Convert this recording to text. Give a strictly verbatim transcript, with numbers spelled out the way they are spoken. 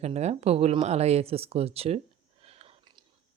పువ్వులు అలా వేసేసుకోవచ్చు.